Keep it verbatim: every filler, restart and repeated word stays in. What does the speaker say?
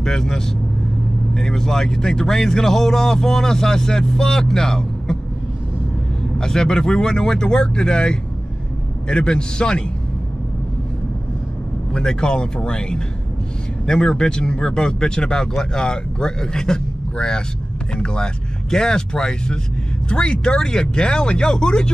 Business. And he was like, you think the rain's gonna hold off on us? I said, fuck no. I said, but if we wouldn't have went to work today, it'd have been sunny when they calling for rain. Then we were bitching, we were both bitching about uh, grass and glass. Gas prices, three thirty a gallon. Yo, who did you